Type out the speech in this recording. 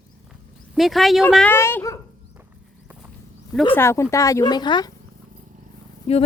มีใครอยู่ไหม ลูกสาวคุณตาอยู่ไหมคะ อยู่ไหม